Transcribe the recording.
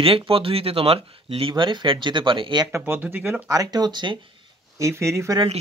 Direct পদ্ধতিতে তোমার লিভারে ফ্যাট যেতে পারে, এই একটা পদ্ধতি গেল। আরেকটা হচ্ছে এই পেরিফেরাল।